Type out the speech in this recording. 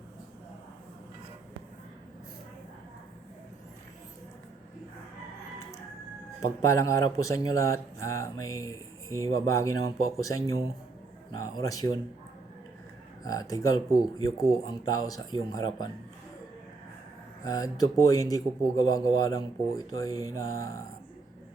Pagpalang araw po sa inyo lahat. May ibabahagi naman po ako sa inyo na orasyon. Tigal po, yuko ang tao sa iyong harapan. Ito po ay hindi ko po gawa-gawa lang po. Ito ay na.